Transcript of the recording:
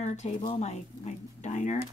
Table, my diner.